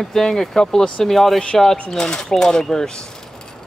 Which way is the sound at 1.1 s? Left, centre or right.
Centre.